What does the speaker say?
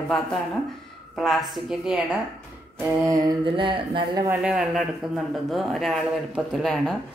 ബാത്താണ്, പ്ലാസ്റ്റിക്കിന്റെയാണ്. ഇതിൽ നല്ല പോലെ വെള്ളം എടുക്കുന്നുണ്ടത് ഒരാൾ വലുപ്പത്തിലാണ്.